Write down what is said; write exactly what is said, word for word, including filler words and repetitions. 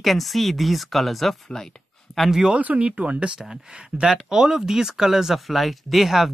Can see these colors of light. And we also need to understand that all of these colors of light, they have